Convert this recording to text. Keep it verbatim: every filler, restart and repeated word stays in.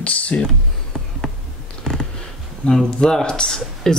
See. Now that is